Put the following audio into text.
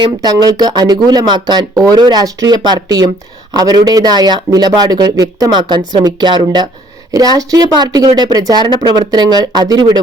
തങ്ങൾക്ക് അനുകൂലമാക്കാൻ ഓരോ രാഷ്ട്രീയ പാർട്ടിയും അവരുടേതായ നിലപാടുകൾ വ്യക്തമാക്കാൻ ശ്രമിക്കാറുണ്ട്. രാഷ്ട്രീയ പാർട്ടികളുടെ പ്രചാരണ പ്രവർത്തനങ്ങൾ അതിരുവിടും.